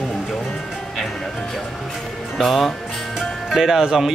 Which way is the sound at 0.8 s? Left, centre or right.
Centre.